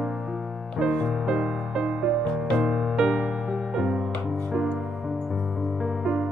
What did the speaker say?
(no speech)